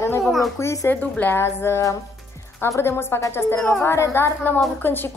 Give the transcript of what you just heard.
Noi vom locui, se dublează. Am vrut de mult să fac această renovare, dar n-am avut când și